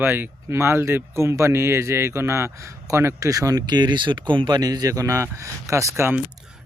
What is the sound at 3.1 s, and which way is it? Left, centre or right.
A man's voice, right.